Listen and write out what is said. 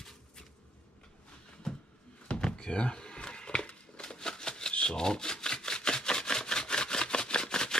Okay. Salt.